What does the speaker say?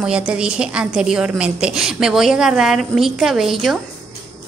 Ya te dije anteriormente. Me voy a agarrar mi cabello.